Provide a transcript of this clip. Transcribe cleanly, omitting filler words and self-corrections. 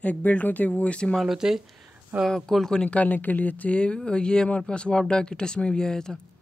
एक बेल्ट होते हैं वो इस्तेमाल होते हैं कोल को निकालने के लिए। तो ये हमारे पास वापडा के टेस्ट में भी आया था।